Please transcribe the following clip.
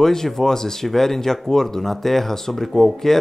Dois de vós estiverem de acordo na terra sobre qualquer